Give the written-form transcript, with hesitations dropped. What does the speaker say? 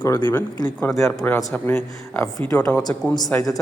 করে দিবেন। ক্লিক করে দেওয়ার পরে হচ্ছে আপনি ভিডিওটা হচ্ছে কোন সাইজে।